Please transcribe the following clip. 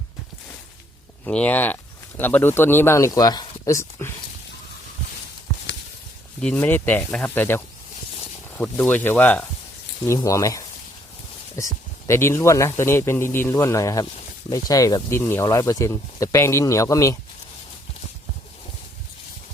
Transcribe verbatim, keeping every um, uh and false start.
เนี่ยเรามาดูต้นนี้บ้างดีกว่าอึ๊ส ดินไม่ได้แตกนะครับ แต่จะ ขุดดูเฉยว่า มีหัวไหม อึ๊สแต่ดินร่วนนะตัวนี้เป็นดินดินร่วนหน่อยนะครับ ไม่ใช่แบบดินเหนียวร้อยเปอร์เซ็นต์แต่แป้งดินเหนียวก็มี